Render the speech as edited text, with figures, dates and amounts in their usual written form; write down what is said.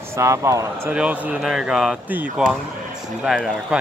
杀爆了！这就是那个帝光时代的冠。